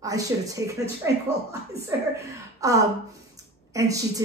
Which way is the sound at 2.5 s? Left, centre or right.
Centre.